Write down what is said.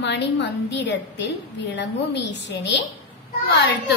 മണിമന്ദിരത്തിൽ വിളങ്ങുമീശനെ വാഴ്ത്തുക.